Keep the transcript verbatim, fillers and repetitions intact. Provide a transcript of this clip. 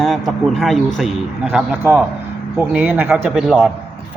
ตระกูล ห้า ยู สี่ นะครับ แล้วก็พวกนี้นะครับจะเป็นหลอด